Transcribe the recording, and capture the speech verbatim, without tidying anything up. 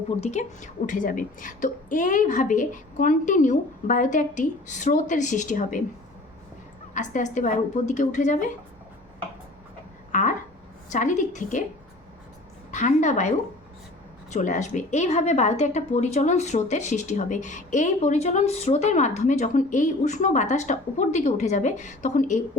উপর দিকে উঠে যাবে। তো এইভাবে কন্টিনিউ বায়ুতে একটি স্রোতের সৃষ্টি হবে। আস্তে আস্তে বায়ু উপর দিকে উঠে যাবে আর চারিদিক থেকে ঠান্ডা বায়ু চলে আসবে। এইভাবে বায়ুতে একটা পরিচলন স্রোতের সৃষ্টি হবে। এই পরিচলন স্রোতের মাধ্যমে যখন এই উষ্ণ বাতাসটা উপর দিকে উঠে যাবে, তখন এই।